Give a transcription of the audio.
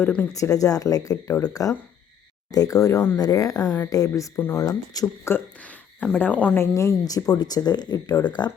ഒരു മിക്സിയുടെ ജാറിലേക്ക് ഇട്ട് കൊടുക്കുക. അതിലേക്ക് ഒരു 1.5 ടേബിൾ സ്പൂണോളം ചുക്ക്, നമ്മുടെ ഉണങ്ങിയ ഇഞ്ചി പൊടിച്ചത് ഇട്ട് കൊടുക്കുക.